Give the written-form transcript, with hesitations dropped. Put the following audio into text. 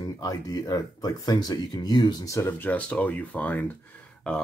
Idea, like things that you can use instead of just, oh, you find